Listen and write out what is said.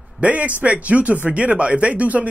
They expect you to forget about if they do something.